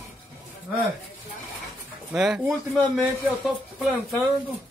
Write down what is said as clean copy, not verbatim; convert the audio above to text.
É. Né? Ultimamente eu tô plantando.